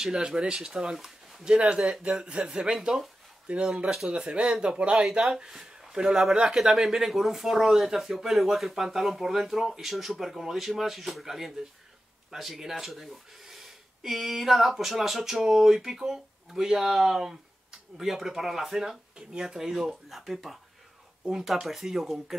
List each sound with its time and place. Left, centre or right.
0.0 s speech: centre
5.2 s speech: centre